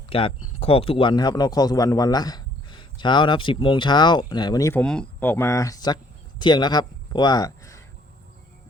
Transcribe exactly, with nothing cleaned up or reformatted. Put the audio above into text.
จากคอกทุกวันนะครับนอกคอกทุกวันวันละ เช้านะครับสิบโมงเช้าเนี่ยวันนี้ผมออกมาสักเที่ยงแล้วครับ เพราะว่า